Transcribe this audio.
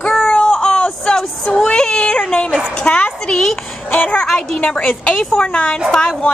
Girl. Oh, so sweet. Her name is Cassidy, and her ID number is A4951.